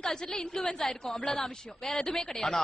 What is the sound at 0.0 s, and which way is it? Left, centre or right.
A man's voice, centre.